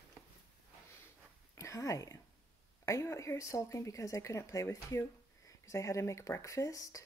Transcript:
Hi. Are you out here sulking because I couldn't play with you? Because I had to make breakfast?